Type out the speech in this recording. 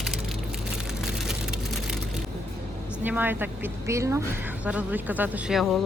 Знімаю так підпільно. Зараз будуть казати, що я голова.